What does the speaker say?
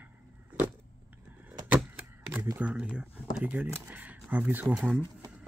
ये भी कर लिया, ठीक है जी। अब इसको हम।